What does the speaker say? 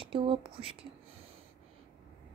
Лопушки.